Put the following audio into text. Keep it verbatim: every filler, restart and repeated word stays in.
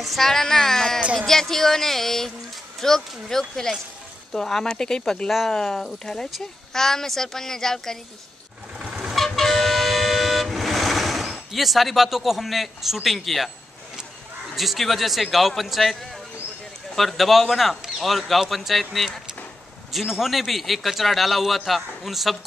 શાળાના વિદ્યાર્થીઓને રોગ રોગ ફેલાય છે. તો આ માટે કઈ પગલાં ઉઠાવેલા છે? હા, અમે સરપંચને જાણ કરી હતી. ये सारी बातों को हमने शूटिंग किया, जिसकी वजह से गांव पंचायत पर दबाव बना और गांव पंचायत ने जिन्होंने भी एक कचरा डाला हुआ था उन सब।